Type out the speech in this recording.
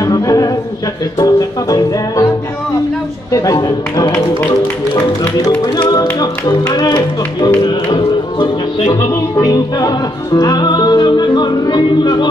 Romancia que cosa pa' bailar, se baila el tango, siempre digo el ocho, parezco figura, ya soy como un pintor, ahora una corrida.